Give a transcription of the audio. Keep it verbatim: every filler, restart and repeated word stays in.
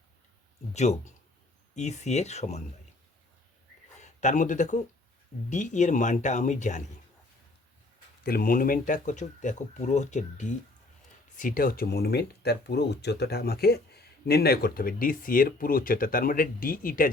যোগ ইসি এর সমন্বয়। তার মধ্যে দেখো, ডি এর মানটা আমি জানি। তাহলে মনুমেন্টটা কত? দেখো, পুরো হচ্ছে ডি সিটা হচ্ছে মনুমেন্ট, তার পুরো উচ্চতাটা আমাকে নির্ণয় করতে হবে। ডি সি এর পুরো উচ্চতা, তার মধ্যে ডিইটা।